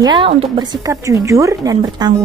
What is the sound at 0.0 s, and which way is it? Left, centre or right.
Speech, centre.